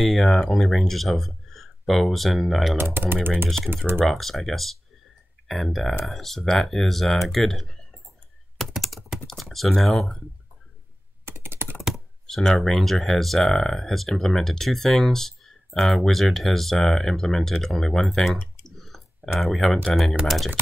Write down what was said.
Only rangers have bows, and I don't know, only rangers can throw rocks, I guess. And so that is good. So now Ranger has implemented two things. Wizard has implemented only one thing. We haven't done any magic.